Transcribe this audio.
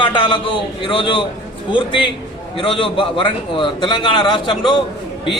పోరాటాలకు ఈరోజు స్ఫూర్తి. ఈరోజు తెలంగాణ రాష్ట్రంలో.